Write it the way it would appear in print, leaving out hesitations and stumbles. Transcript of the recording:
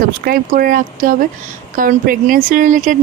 Subscribe করে রাখতে হবে, কারণ প্রেগনেন্সি রিলেটেড।